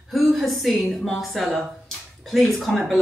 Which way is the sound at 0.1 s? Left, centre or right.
Centre.